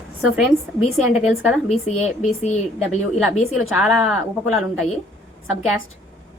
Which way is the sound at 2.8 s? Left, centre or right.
Centre.